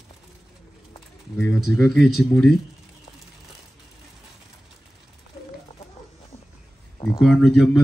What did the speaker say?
Nga bebateekako ekimuli. Mikwano gya.